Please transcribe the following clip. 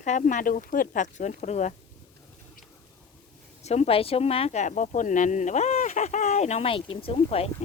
ครับมาดูพืชผักสวนครัว ชมไปชมมากะบ่พ้นนั้นว้ายน้องใหม่กิมซุ้มข่อย